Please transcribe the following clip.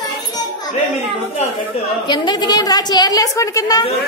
కిందకి దిగండి రా, చీరలు వేసుకోండి కింద.